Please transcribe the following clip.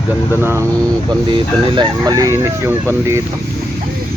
Ganda ng pandito nila eh. Malinis yung pandito.